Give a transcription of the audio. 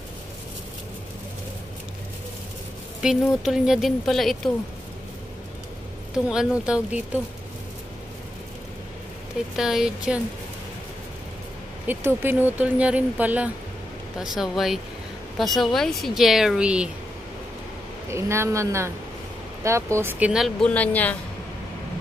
Pinutol niya din pala ito. Itong ano tawag dito. Tayo tayo dyan. Ito, pinutol niya rin pala. Pasaway. Pasaway si Jerry. Kainaman na. Tapos, kinalbo na niya.